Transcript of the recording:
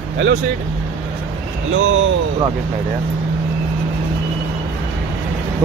Hello Sid. Hello. पूरा आगे slide है यार।